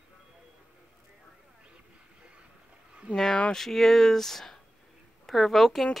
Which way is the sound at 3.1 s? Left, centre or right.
Centre.